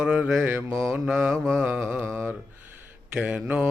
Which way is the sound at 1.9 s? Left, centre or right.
Right.